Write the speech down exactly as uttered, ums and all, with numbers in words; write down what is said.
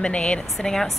Lemonade sitting outside.